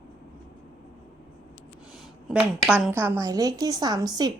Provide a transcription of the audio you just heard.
แบ่งปันค่ะหมายเลขที่ 30